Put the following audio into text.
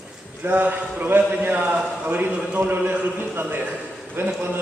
Для проведення аварійно-відновлювальних робіт на них виникла.